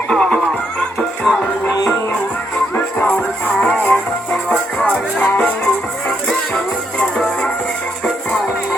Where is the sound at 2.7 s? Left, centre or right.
Left.